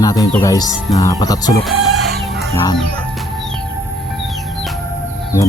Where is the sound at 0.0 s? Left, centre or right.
Centre.